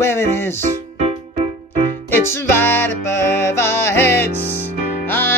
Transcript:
Where it is. It's right above our heads.